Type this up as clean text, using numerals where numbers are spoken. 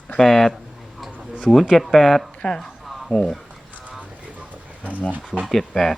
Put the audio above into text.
8 078 ค่ะ โอ้078